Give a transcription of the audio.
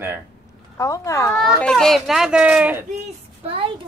There. Oo nga. Okay, game. Another. Spider.